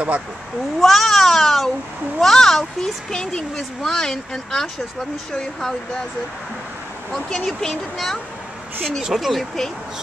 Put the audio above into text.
Tobacco. Wow! Wow! He's painting with wine and ashes. Let me show you how he does it. Well, can you paint it now? Can you paint?